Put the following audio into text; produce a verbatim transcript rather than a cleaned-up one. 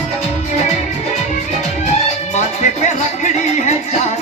माथे पे रखड़ी है।